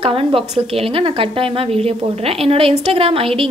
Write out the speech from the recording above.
Comment பாக்ஸில் கேளுங்க, நான் கட்டாயமாக வீடியோ போடுறேன். என்னோட இன்ஸ்டாகிராம் ஐடி.